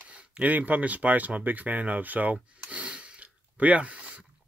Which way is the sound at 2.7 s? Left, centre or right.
Right.